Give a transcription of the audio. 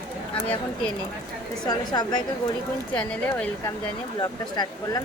আমি এখন ট্রেনে। তো চলো সবাইকে গৌরীকুঞ্জ চ্যানেলে welcome জানিয়ে ব্লগটা স্টার্ট করলাম।